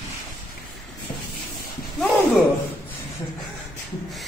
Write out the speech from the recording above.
Ne oldu?